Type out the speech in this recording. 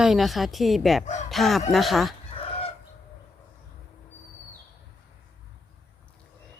นะคะที่แบบทาบนะคะ